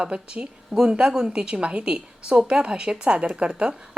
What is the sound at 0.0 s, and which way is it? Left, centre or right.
A woman's voice, right.